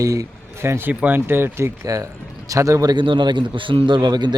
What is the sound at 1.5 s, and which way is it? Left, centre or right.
Speech, right.